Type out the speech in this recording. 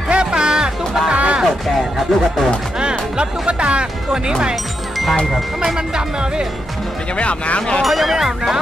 แค่ปลาตุ๊กตา ให้ตกแก่ครับลูกกระตัว รับตุ๊กตาตัวนี้ไป ใช่ครับ ทำไมมันดำอ่ะพี่ มันยังไม่อาบน้ำไง อ๋อยังไม่อาบน้ำ